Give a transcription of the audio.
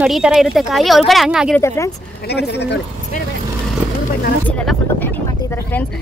ನೋಡಿ, ಈ ತರ ಇರುತ್ತೆ ಕಾಯಿ, ಒಳಗಡೆ ಹಣ್ಣಾಗಿರುತ್ತೆ ಫ್ರೆಂಡ್ಸ್. ನೋಡಿ, ಇಲ್ಲೆಲ್ಲ ಫುಲ್ ಪ್ಯಾಕಿಂಗ್ ಮಾಡ್ತಿದ್ದಾರೆ ಫ್ರೆಂಡ್ಸ್.